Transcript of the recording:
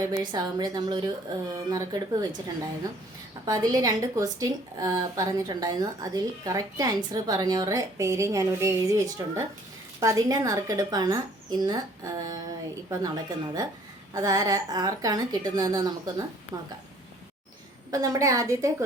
Subscribers ആകുമ്പോഴേ നമ്മളൊരു നറുക്കെടുപ്പ് വെച്ചിട്ടുണ്ടായിരുന്നു. അപ്പോൾ അതിൽ രണ്ട് ക്വസ്റ്റ്യൻ പറഞ്ഞിട്ടുണ്ടായിരുന്നു. അതിൽ കറക്റ്റ് ആൻസർ പറഞ്ഞവരുടെ പേര് ഞാനിവിടെ എഴുതി വെച്ചിട്ടുണ്ട്. അപ്പോൾ അതിന്റെ നറുക്കെടുപ്പാണ് ഇന്ന് ഇപ്പോൾ നടക്കുന്നത്. ആർക്കാണ് കിട്ടുന്നതെന്ന് നമുക്കൊന്ന് നോക്കാം. അപ്പം നമ്മുടെ ആദ്യത്തെ